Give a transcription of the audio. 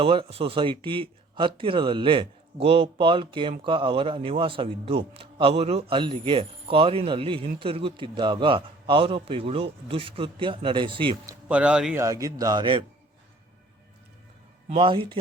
Tower society ಹತ್ತಿರದಲ್ಲೇ ಗೋಪಾಲ್ ಖೇಮ್ಕಾ ಅವರ ನಿವಾಸವಿದ್ದು, ಅವರು ಅಲ್ಲಿಗೆ ಕಾರಿನಲ್ಲಿ ಹಿಂತಿರುಗುತ್ತಿದ್ದಾಗ ಆರೋಪಿಗಳು ದುಷ್ಕೃತ್ಯ ನಡೆಸಿ ಪರಾರಿಯಾಗಿದ್ದಾರೆ. ಮಾಹಿತಿ.